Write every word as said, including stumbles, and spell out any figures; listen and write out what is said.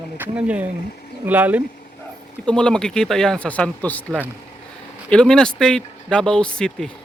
Tingnan nyo yan, ang lalim. Ito mo lang makikita yan sa Santos Land. Illumina State, Davao City.